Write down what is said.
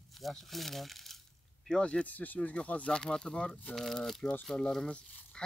Yaxshi qilingan. Piyoz yetishtirish o'ziga xos zahmati bor. Piyozkorlarimiz.